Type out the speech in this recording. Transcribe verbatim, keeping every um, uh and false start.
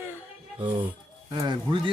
ও। হ্যাঁ, ঘুড়ি দিয়ে।